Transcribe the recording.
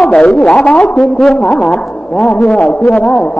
bị cái quả báo kim thương hỏa ngục. Như hồi xưa đó.